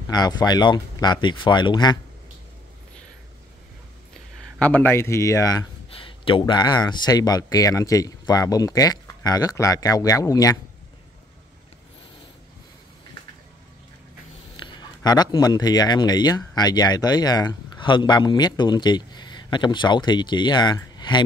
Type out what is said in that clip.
Vài lon là tuyệt vời luôn ha. Ở bên đây thì chủ đã xây bờ kè anh chị và bơm cát rất là cao ráo luôn nha. Đất của mình thì em nghĩ dài tới hơn 30 mét luôn anh chị. Ở trong sổ thì chỉ